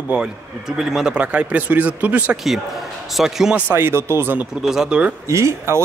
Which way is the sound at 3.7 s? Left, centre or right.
Right.